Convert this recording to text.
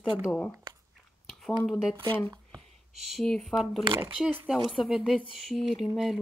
Două, fondul de ten și fardurile acestea. O să vedeți și rimelul.